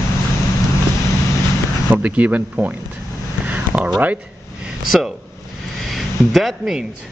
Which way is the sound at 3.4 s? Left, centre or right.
Right.